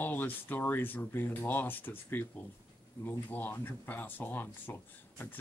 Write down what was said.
All the stories are being lost as people move on and pass on. So I